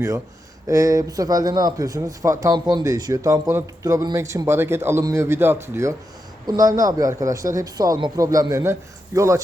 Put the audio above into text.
Bu sefer de ne yapıyorsunuz? Tampon değişiyor. Tamponu tutturabilmek için baraket alınmıyor, vida atılıyor. Bunlar ne yapıyor arkadaşlar? Hep su alma problemlerine yol açıyor.